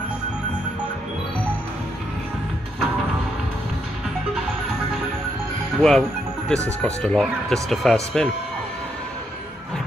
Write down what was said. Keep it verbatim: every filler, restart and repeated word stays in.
Well, this has cost a lot. This is the first spin.